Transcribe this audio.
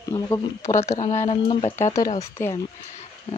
നമുക്ക് പുറത്തിറങ്ങാനൊന്നും പറ്റാത്തൊരവസ്ഥയാണ്.